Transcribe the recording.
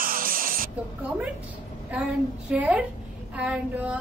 तो comment and share and.